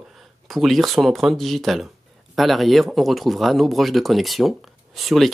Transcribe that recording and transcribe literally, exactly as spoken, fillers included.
pour lire son empreinte digitale. À l'arrière, on retrouvera nos broches de connexion sur lesquelles